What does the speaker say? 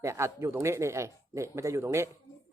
เนี่ยอาจอยู่ตรงนี้นี่ไอ้นี่มันจะอยู่ตรงนี้